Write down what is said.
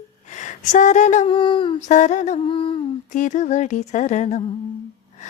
சரணம் சரணம் திருவடி சரணம்.